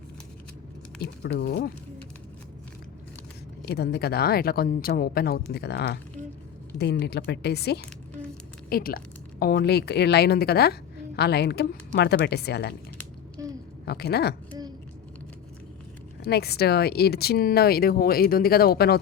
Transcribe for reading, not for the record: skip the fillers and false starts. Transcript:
ఇప్పుడు ఇది ఉంది కదా, ఇట్లా కొంచెం ఓపెన్ అవుతుంది కదా, దీన్ని ఇట్లా పెట్టేసి ఇట్లా ఓన్లీ ఈ లైన్ ఉంది కదా, ఆ లైన్కి మడత పెట్టేసేయాలని. ఓకేనా? నెక్స్ట్ ఇది చిన్న ఇది ఉంది కదా, ఓపెన్ అవుతుంది.